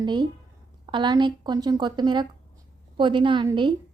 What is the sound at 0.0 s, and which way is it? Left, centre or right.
A woman's voice, centre.